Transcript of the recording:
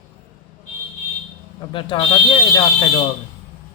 আপনার একটা আটা দিয়ে এটা আটকায় দেওয়া হবে।